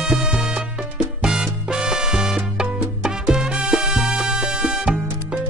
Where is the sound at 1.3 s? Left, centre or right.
Centre.